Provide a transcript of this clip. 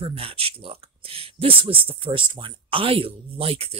Matched look. This was the first one. I like this.